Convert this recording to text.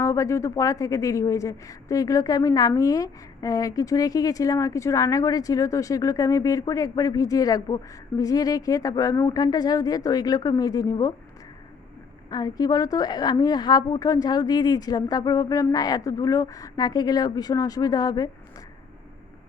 বাবা যেহেতু পড়া থেকে দেরি হয়ে যায়, তো এগুলোকে আমি নামিয়ে কিছু রেখে গেছিলাম আর কিছু রান্নাঘরে ছিল, তো সেগুলোকে আমি বের করে একবারে ভিজিয়ে রাখবো। ভিজিয়ে রেখে তারপর আমি উঠানটা ঝাড়ু দিয়ে তো এগুলোকে মেজে নিব। আর কি বলো তো, আমি হাফ উঠান ঝাড়ু দিয়ে দিয়েছিলাম, তারপর ভাবলাম না এত ধুলো নাকে গেলে ভীষণ অসুবিধা হবে।